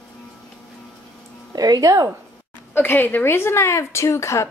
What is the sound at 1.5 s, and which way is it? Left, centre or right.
Speech, right.